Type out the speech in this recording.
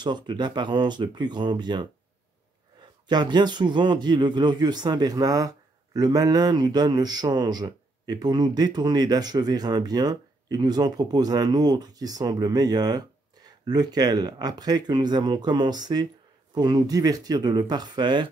Sorte d'apparence de plus grand bien. Car bien souvent, dit le glorieux saint Bernard, le malin nous donne le change, et pour nous détourner d'achever un bien, il nous en propose un autre qui semble meilleur, lequel, après que nous avons commencé, pour nous divertir de le parfaire,